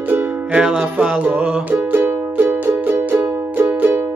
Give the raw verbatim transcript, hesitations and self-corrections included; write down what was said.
Ela falou.